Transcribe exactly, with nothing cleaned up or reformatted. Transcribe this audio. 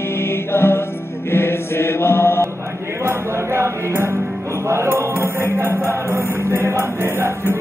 Que se van llevando a caminar, los palomos se cansaron y se van de la ciudad.